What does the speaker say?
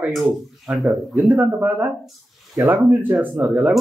అయ్యో అంటారు. ఎందుకంత బాధ? ఎలాగో మీరు చేస్తున్నారు, ఎలాగో.